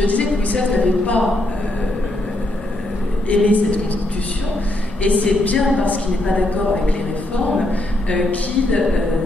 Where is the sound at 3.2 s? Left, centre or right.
Left.